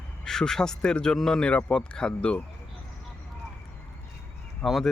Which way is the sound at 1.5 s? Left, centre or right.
Left.